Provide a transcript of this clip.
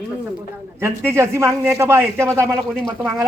जनतेची अशी मागणी आहे का बा याच्यामध्ये आम्हाला कोणी मत मागायला.